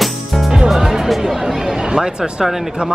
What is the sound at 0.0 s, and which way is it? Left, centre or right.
Music, centre.